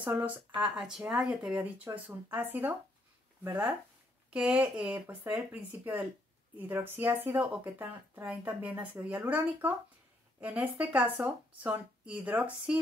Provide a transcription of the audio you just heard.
Son los AHA, ya te había dicho, es un ácido, ¿verdad? Que pues trae el principio del hidroxiácido o que traen también ácido hialurónico. En este caso son hidroxi.